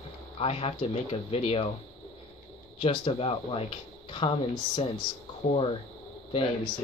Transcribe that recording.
I have to make a video just about like common sense core things.